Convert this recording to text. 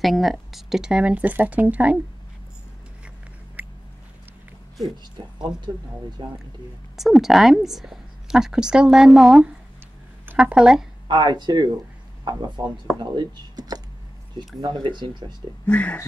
Thing that determines the setting time. You're just a font of knowledge, aren't you, dear? Sometimes. I could still learn more. Happily. I too am a font of knowledge. Just none of it's interesting.